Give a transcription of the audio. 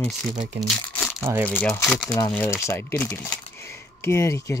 Let me see if I can, oh, there we go. Ripped it on the other side. Goody, goody. Goody, goody.